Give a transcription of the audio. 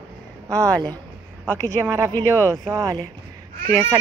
Olha, ó que dia maravilhoso, olha. Criança.